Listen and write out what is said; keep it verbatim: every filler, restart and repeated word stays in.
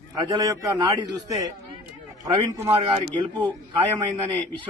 ప్రజల యొక్క నాడి చూస్తే ప్రవీణ్ కుమార్ గారి గెలుపు ఖాయమైందనే విశ్వాసం.